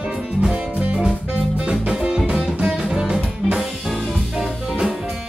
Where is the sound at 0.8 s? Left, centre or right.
Right.